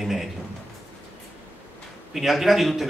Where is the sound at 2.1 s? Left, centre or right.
Centre.